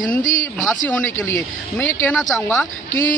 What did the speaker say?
हिंदी भाषी होने के लिए मैं ये कहना चाहूँगा कि।